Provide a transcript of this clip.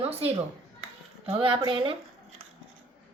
શીરો. તો હવે આપણે એને